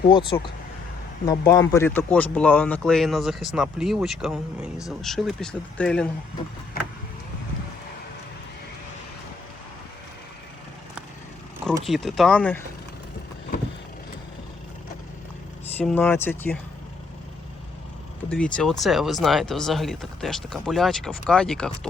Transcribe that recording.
Коцок. На бампері також була наклеєна захисна плівочка, ми її залишили після детейлінгу. Круті титани. 17. Подивіться, оце, ви знаєте, взагалі так теж така болячка в кадіках, в